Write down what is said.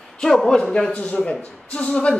所以我们为什么叫做知识分子？知识分